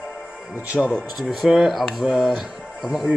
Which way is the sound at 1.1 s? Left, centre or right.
Centre.